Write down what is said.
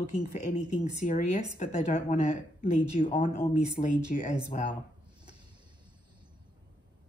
Looking for anything serious, but they don't want to lead you on or mislead you as well.